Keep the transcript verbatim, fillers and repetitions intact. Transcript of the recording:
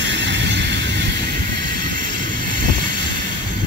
(no speech)